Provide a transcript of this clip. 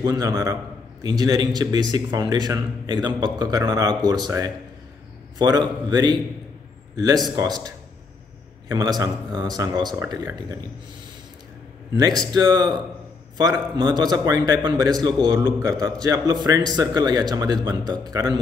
शिकवून जाणारा, इंजिनिअरिंगचे basic foundation एकदम पक्क करणारा हा कोर्स आहे for a very less cost, हे मला सांगावं असं वाटेल या ठिकाणी. नेक्स्ट फार महत्त्वाचा पॉईंट आहे, पण बरेच लोक ओव्हरलुक करतात, जे आपलं फ्रेंड सर्कल याच्यामध्येच बनतं, कारण.